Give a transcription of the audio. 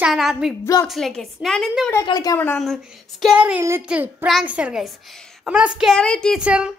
ആത്മിക് ബ്ലോഗ്സിലേക്ക്. ഞാൻ ഇന്നിവിടെ കളിക്കാൻ പോണെന്ന് scary little prankster guys. നമ്മളെ സ്കേറി ടീച്ചർ.